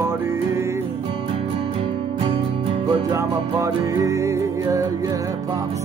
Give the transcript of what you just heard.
Party, pajama party, yeah, yeah, pops.